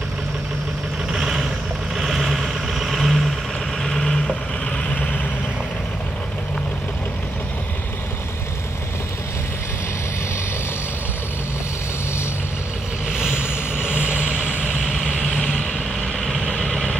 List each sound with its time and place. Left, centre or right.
1.1 s vehicle: centre
3.8 s vehicle: centre
13.8 s vehicle: right
16.2 s vehicle: centre